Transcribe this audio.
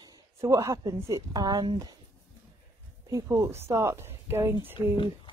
So what happens, and people start going to